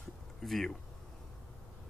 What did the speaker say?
View.